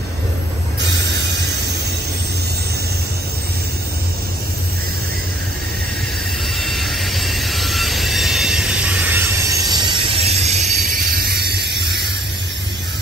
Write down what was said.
(no speech)